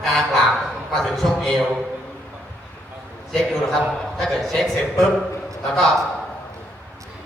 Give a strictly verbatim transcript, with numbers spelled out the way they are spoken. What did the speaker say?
กลางหลังมาถึงช่วงเอว เช็คดูนะครับ ถ้าเกิดเช็คเสร็จปุ๊บ แล้วก็